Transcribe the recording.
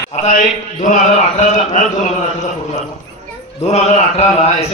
आता एक 2018चा madam, 2018चा photo दाखवा. 2018ला.